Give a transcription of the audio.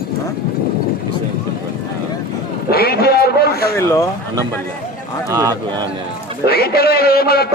Annampalli.